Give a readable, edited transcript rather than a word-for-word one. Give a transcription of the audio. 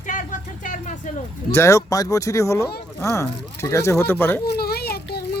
4 বছর 4 মাস হলো। যাই হোক, 5 বছরই হলো। হ্যাঁ, ঠিক আছে, হতে পারে। মনে হয় 1-1.5 মাস।